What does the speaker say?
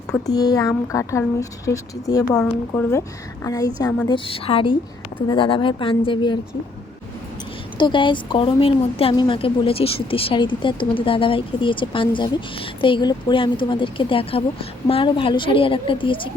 দিয়ে আম কাঁঠাল মিষ্টি টিষ্টি দিয়ে বরণ করবে। আর এই যে আমাদের শাড়ি, তোমাদের দাদাভাইয়ের পাঞ্জাবি আর কি। তো গাইজ, গরমের মধ্যে আমি মাকে বলেছি সুতির শাড়ি দিতে, আর তোমাদের দাদাভাইকে দিয়েছে পাঞ্জাবি। তো এইগুলো পরে আমি তোমাদেরকে দেখাবো। মা আরও ভালো শাড়ি আর একটা দিয়েছে।